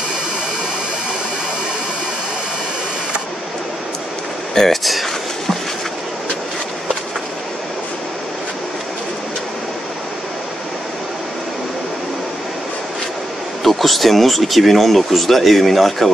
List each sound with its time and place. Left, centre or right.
4.6 s speech: centre
13.7 s speech: centre